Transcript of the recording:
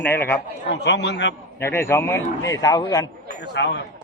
ไหนล่ะครับ ห้อง 20,000 ครับ อยากได้ 20,000 นี่สาวคือกัน สาวครับ